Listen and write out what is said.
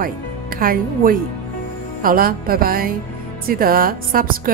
开胃。好了，拜拜，记得 subscribe。